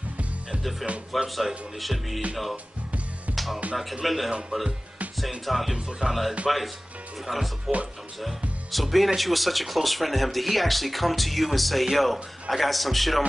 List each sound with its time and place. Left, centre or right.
1.1 s speech: centre
2.5 s music: right
3.3 s music: centre
4.0 s speech: centre
5.4 s speech: centre